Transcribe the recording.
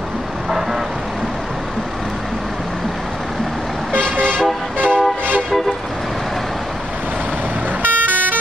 (no speech)